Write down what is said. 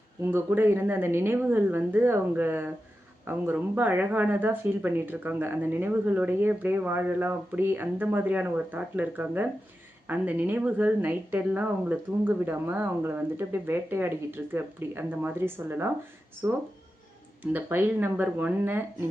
உங்கள் கூட இருந்த அந்த நினைவுகள் வந்து அவங்க ரொம்ப அழகானதாக ஃபீல் பண்ணிகிட்ருக்காங்க. அந்த நினைவுகளோடையே அப்படியே வாழலாம் அப்படி அந்த மாதிரியான ஒரு தாட்டில் இருக்காங்க. அந்த நினைவுகள் நைட்டெல்லாம் அவங்கள தூங்க விடாமல் அவங்கள வந்துட்டு அப்படியே வேட்டையாடிக்கிட்டு இருக்கு அப்படி அந்த மாதிரி சொல்லலாம். ஸோ இந்த பைல் நம்பர் 1 நீங்கள்.